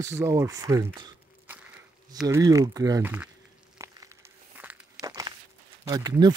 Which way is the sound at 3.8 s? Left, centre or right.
Centre.